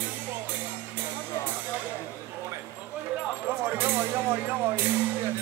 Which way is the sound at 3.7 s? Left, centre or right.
Right.